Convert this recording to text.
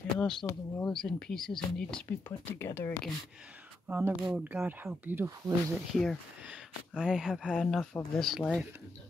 Feel as though the world is in pieces and needs to be put together again. On the road, God, how beautiful is it here? I have had enough of this life.